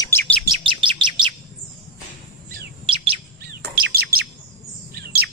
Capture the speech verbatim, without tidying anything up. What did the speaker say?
(no speech)